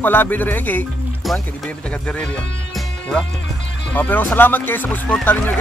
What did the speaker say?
Palabi dire kay kuan kay di ba taga dire biya. Di ba? Oh, pero salamat kayo sa pagsuporta ninyo.